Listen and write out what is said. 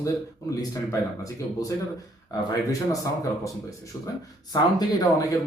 কোনো লিস্ট আমি পাইলাম না যে কেউ বলছে এটা ভাইব্রেশন আর সাউন্ড কারো পছন্দ হয়েছে। সুতরাং সাউন্ড থেকে এটা অনেকের।